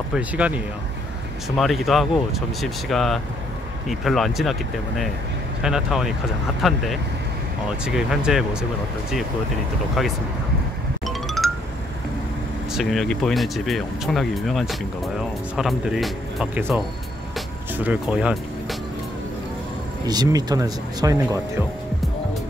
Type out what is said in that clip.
바쁠 시간이에요. 주말이기도 하고 점심시간이 별로 안 지났기 때문에 차이나타운이 가장 핫한데 지금 현재의 모습은 어떤지 보여드리도록 하겠습니다. 지금 여기 보이는 집이 엄청나게 유명한 집인가 봐요. 사람들이 밖에서 줄을 거의 한 20m는 서 있는 것 같아요.